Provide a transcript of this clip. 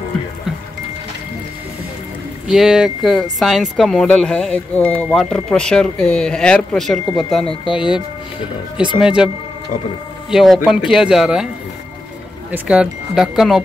ये एक साइंस का मॉडल है, एक water pressure, air pressure को बताने का। ये इसमें जब ये ओपन किया जा रहा है, इसका ढक्कन।